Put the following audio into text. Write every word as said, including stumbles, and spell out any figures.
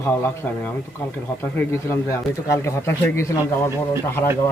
ভালো লাগছে। আমি আমি তো কালকে হতাশ হয়ে গিয়েছিলাম যে আমি তো কালকে হতাশ হয়ে গিয়েছিলাম যে আমার বড়টা হারা যাওয়া।